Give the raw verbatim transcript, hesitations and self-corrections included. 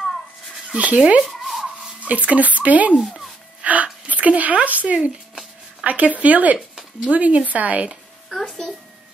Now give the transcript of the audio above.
You hear it? It's gonna spin. It's gonna hatch soon. I can feel it moving inside. I see.